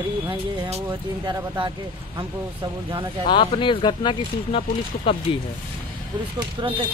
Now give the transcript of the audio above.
गरीब हैं, ये हैं, वो है, तीन चार बता के हमको सब उलझाना चाहते हैं। आपने इस घटना की सूचना पुलिस को कब दी है? पुलिस को तुरंत।